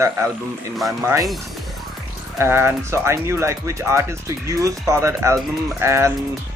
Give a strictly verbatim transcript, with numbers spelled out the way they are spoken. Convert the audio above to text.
That album in my mind, and so I knew like which artist to use for that album, and.